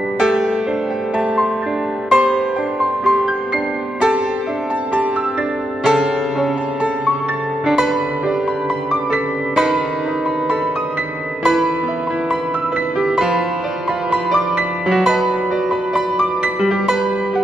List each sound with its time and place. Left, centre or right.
2.0 s music: centre
5.9 s music: centre
7.6 s music: centre
9.1 s music: right
13.1 s music: centre
14.9 s music: centre